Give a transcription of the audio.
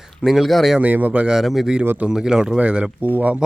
നിങ്ങൾക്കറിയാം നിയമപ്രകാരം ഇത് 21 കിലോമീറ്റർ വേഗതയിൽ പോകാൻ.